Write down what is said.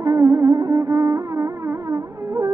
(no speech)